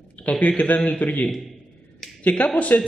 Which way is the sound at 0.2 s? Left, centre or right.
Left.